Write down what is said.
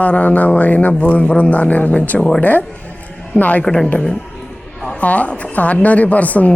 సాధారణమైన బృందాన్ని నిర్మించేవాడే నాయకుడు అంటే. నేను ఆర్డినరీ పర్సన్.